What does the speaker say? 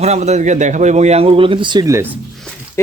এখন আপনাদেরকে দেখাবো এবং এই আঙুরগুলো কিন্তু সিডলেস।